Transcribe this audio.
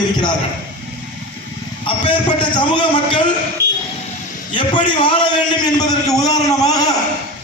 இருக்கிறார்கள். அப்பேற்பட்ட சமூக மக்கள் எப்படி வாழ வேண்டும் என்பதற்கு உதாரணமாக.